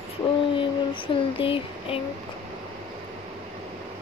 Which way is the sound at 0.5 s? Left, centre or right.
Left.